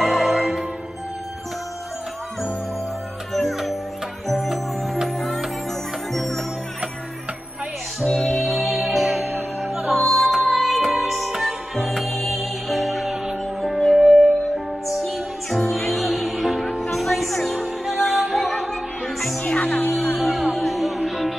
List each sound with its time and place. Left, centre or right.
0.0 s music: centre
3.3 s music: centre
8.1 s music: centre
8.8 s music: centre
9.8 s music: right
10.0 s music: centre
19.4 s music: left
20.5 s music: centre